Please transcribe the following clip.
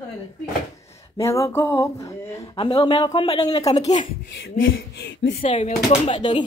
Me I go up. Yeah. I go come back down in the I can't. Me sorry, me I go come back down.